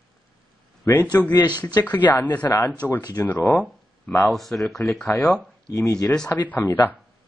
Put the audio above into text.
왼쪽 위에 실제 크기 안내선 안쪽을 기준으로 마우스를 클릭하여 이미지를 삽입합니다.